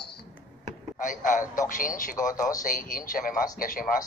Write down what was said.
はい、独身、仕事、製品、閉めます、消します。